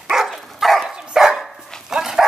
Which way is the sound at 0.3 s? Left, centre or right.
Centre.